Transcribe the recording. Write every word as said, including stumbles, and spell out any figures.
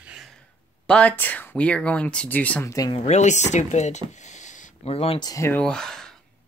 But we are going to do something really stupid. We're going to...